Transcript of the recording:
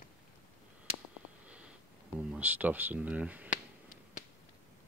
All my stuff's in there.